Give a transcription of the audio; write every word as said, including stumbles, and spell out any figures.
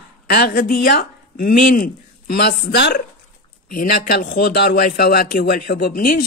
أغذية من مصدر هناك الخضر والفواكه والحبوب. منين؟